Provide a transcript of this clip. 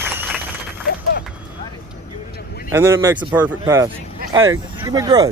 And then it makes a perfect pass. Hey, give me a grudge.